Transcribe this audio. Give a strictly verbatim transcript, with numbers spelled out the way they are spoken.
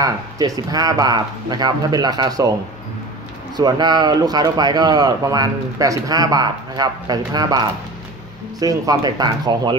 เจ็ดสิบห้า บาทนะครับถ้าเป็นราคาส่ง ส่วนถ้าลูกค้าทั่วไปก็ประมาณ แปดสิบห้า บาทนะครับ แปดสิบห้า บาท ซึ่งความแตกต่างของหัว